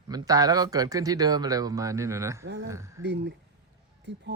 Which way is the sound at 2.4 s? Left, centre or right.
Right.